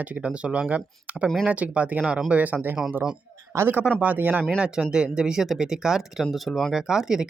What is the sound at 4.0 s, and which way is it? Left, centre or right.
Speech, right.